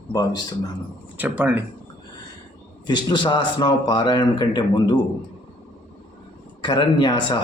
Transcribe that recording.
భావిస్తున్నాను. చెప్పండి. విష్ణు సహస్రనామ పారాయణం కంటే ముందు కరన్యాస.